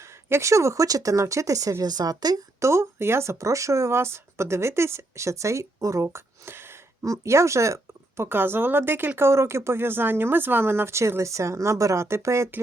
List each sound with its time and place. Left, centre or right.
0.0 s speech: right
2.6 s speech: right